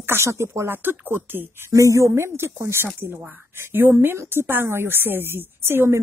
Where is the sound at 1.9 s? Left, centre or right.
Right.